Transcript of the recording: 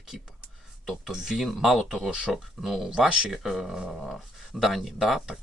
Кіпа. Тобто він мало того, що, ну, ваші дані, да, так.